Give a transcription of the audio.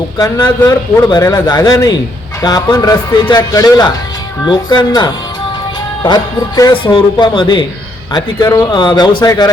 लोकांना जर पोट भरायला जागा नाही तर आपण रस्त्याच्या कडेला लोकांना तात्पुरत्या स्वरूपामध्ये अतिक्रमण व्यवसाय करायला.